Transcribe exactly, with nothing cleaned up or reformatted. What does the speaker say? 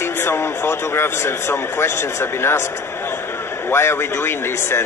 Seen some photographs and some questions have been asked. Why are we doing this? And